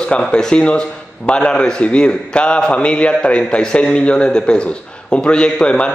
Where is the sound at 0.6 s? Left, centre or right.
Left.